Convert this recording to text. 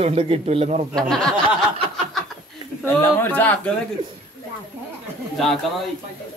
കൊണ്ട് കിട്ടൂലെന്ന് ഉറപ്പാണ്. എല്ലാം ഒരു ചാക്ക. ചാക്ക മതി.